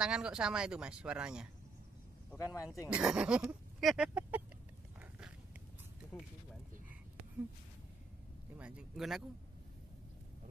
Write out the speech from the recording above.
Tangan kok sama itu, Mas, warnanya? Bukan mancing. Mancing. Ini mancing. Nggon aku.